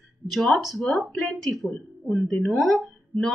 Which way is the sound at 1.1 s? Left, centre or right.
Centre.